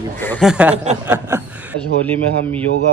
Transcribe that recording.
आज होली में हम योगा।